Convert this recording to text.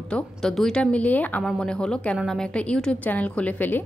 তো দুইটা মিলিয়ে আমার মনে হলো কেন না আমি একটা ইউটিউব চ্যানেল খুলে ফেলি।